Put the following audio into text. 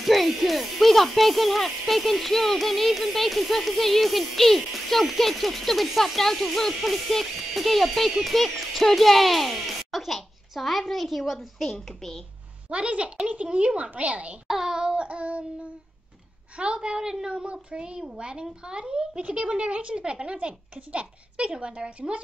Bacon! We got bacon hats, bacon shoes, and even bacon dresses that you can eat. So get your stupid butt down to Route 46 and get your bacon fix today! Okay, so I have no idea what the theme could be. What is it? Anything you want, really. Oh, how about a normal pre-wedding party? We could do One Direction to play, but not Zayn, because he's dead. Speaking of One Direction, what's